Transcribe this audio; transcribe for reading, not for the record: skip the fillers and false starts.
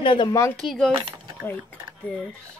No, the monkey goes like this.